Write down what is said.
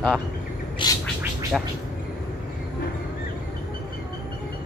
Ah. Ya.